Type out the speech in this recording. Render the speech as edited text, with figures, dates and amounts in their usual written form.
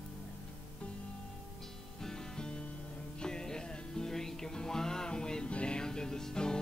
Just drinking wine, went down to the store.